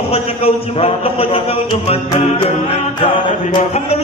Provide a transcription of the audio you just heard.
Loxo ca kaw ci loxo ca kaw ñu màggal. Xam nga.